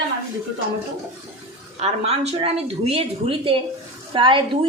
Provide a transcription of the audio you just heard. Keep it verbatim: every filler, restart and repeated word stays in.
আমি দুটো টমেটো আর মাংসটা আমি ধুয়ে ঝুড়িতে প্রায় দুই।